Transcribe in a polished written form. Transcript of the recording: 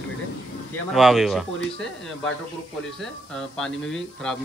ये हमारा वाह भाई वाह। पॉलिश है, water proof polish है, पानी में भी खराब।